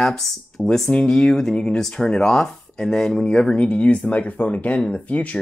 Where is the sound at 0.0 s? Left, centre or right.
Centre.